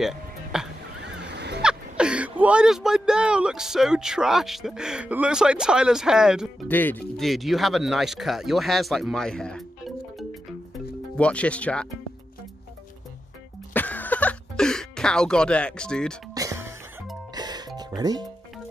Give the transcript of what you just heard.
Yeah. Why does my nail look so trashed? It looks like Tyler's head. Dude, you have a nice cut. Your hair's like my hair. Watch this, chat. Cow God X, dude. Ready?